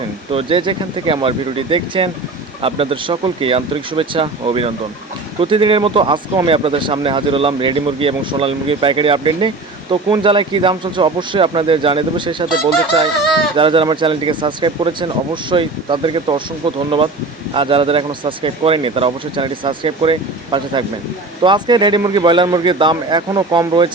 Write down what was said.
তো যে যেখান থেকে আমার ভিডিওটি দেখছেন আপনাদের সকলকেই আন্তরিক শুভেচ্ছা ও অভিনন্দন। প্রতিদিনের মতো আজকেও আমি আপনাদের সামনে হাজির হলাম রেডি মুরগি এবং সোনালী মুরগির পাইকারি আপডেট নিয়ে। তো কোন জেলায় কী দাম চলছে অবশ্যই আপনাদের জানিয়ে দেবো। সেই সাথে বলতে চাই, যারা যারা আমার চ্যানেলটিকে সাবস্ক্রাইব করেছেন অবশ্যই তাদেরকে তো অসংখ্য ধন্যবাদ। আর যারা যারা এখনও সাবস্ক্রাইব করেননি তারা অবশ্যই চ্যানেলটি সাবস্ক্রাইব করে পাশে থাকবেন। তো আজকে রেডি মুরগি ব্রয়লার মুরগির দাম এখনও কম রয়েছে।